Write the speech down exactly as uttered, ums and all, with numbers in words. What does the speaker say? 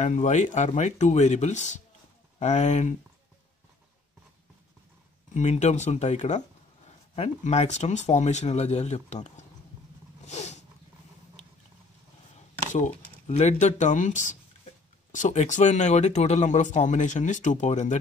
And y are my two variables and min terms ఉంటాయి ఇక్కడ and max terms formation ఎలా చేయాలో చెప్తాను. So let the terms, so x y ఉన్నాయి కాబట్టి total number of combination is two power n. That.